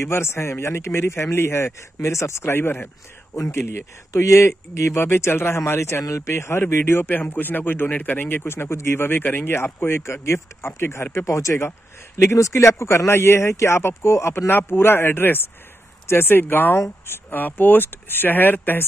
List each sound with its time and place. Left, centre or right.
0.0 s speech: left
2.5 s speech: left
4.1 s speech: left
6.8 s speech: left
8.5 s speech: left